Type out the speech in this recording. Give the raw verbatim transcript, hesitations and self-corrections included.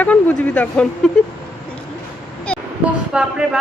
এখন বুঝবি তখন। উফ বাপরে বাপ।